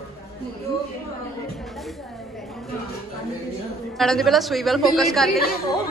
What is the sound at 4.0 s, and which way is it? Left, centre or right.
A man's voice, centre.